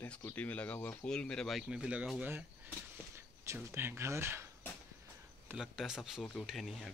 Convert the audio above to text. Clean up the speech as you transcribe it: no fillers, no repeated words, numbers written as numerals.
Scooty में लगा हुआ फूल, मेरे बाइक में भी लगा हुआ है। चलते हैं घर। तो लगता है सब सो के उठे नहीं है।